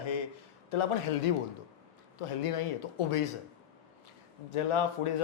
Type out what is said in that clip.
आहे, त्याला आपण हेल्दी बोलतो. तो हेल्दी नाही आहे, तो ओबेस आहे. ज्याला पुढे.